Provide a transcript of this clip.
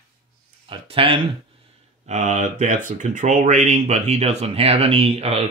A 10, that's a control rating, but he doesn't have any